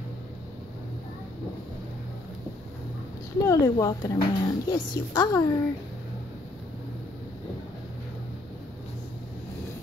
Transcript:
Slowly walking around. Yes, you are.